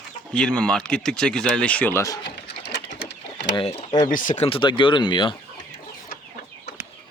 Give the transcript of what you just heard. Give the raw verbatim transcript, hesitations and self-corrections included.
yirmi Mart gittikçe güzelleşiyorlar. Ee, bir sıkıntı da görünmüyor.